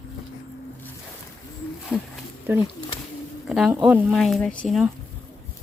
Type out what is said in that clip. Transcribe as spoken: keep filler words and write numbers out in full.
นี่ตัวนี้ กระดังอ้นใหม่แบบนี้เนาะ